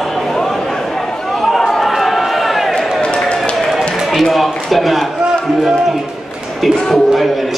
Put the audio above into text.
Ja tämä lyönti tippuu rajojen.